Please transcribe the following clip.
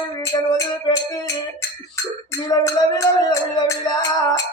వీటలు వదిలిపెట్టి విల విల విల విల విల విల.